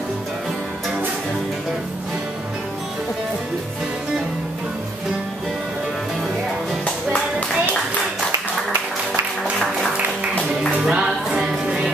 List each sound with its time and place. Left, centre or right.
10.3 s music: left
10.8 s music: centre